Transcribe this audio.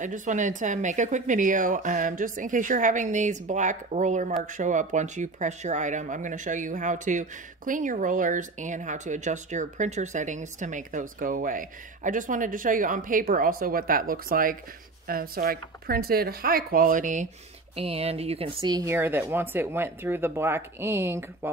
I just wanted to make a quick video, just in case you're having these black roller marks show up once you press your item. I'm going to show you how to clean your rollers and how to adjust your printer settings to make those go away. I just wanted to show you on paper also what that looks like. So I printed high quality, and you can see here that once it went through the black ink, while